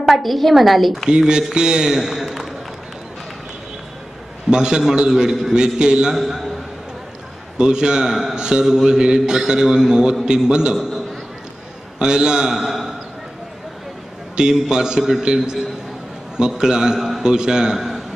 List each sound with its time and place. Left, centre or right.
0.0 s a woman's voice: centre
1.0 s a man's voice: centre
4.5 s a man's voice: centre
5.5 s a man's voice: right
7.5 s a man's voice: centre
8.4 s a man's voice: right
12.4 s a man's voice: centre
14.4 s a man's voice: centre
17.7 s a sound: centre